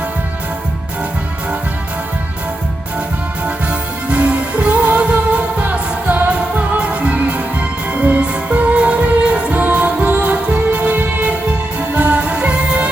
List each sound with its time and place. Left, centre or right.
3.4 s music: right